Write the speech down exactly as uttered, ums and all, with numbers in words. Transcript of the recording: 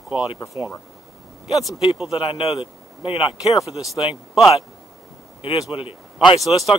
Quality performer. Got some people that I know that may not care for this thing, but it is what it is. All right, so let's talk.